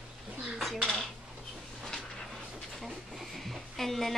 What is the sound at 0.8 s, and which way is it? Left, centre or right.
Dishes, centre.